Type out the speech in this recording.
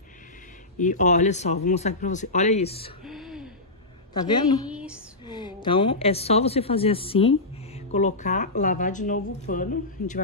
E olha só, vou mostrar aqui pra você. Olha isso. Tá vendo? Que isso? Então, é só você fazer assim, colocar, lavar de novo o pano. A gente vai